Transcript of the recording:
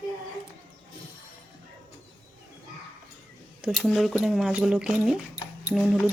তো সুন্দর করে আমি মাছগুলোকে আমি নুন হলুদ।